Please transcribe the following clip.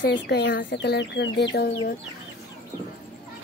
इसका यहाँ से कलर कर देता हूँ मैं।